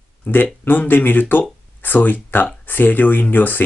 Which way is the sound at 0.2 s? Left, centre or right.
Left.